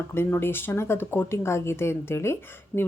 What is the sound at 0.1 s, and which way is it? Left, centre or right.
Speech, left.